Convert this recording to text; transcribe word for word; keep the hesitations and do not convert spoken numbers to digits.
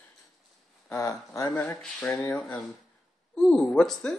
Uh, iMac, Branio, and ooh, what's this?